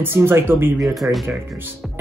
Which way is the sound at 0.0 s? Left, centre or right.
Right.